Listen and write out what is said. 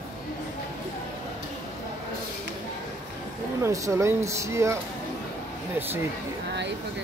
Una excelencia de sitio. Ahí fue que.